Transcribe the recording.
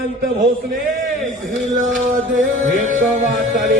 Bhosale. Vetoba.